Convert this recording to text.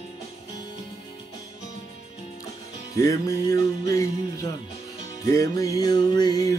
Give me a reason, give me a reason.